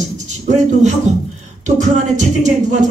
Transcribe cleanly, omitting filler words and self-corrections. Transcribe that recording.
노래도 하고 또 그 안에 채팅창에 누가.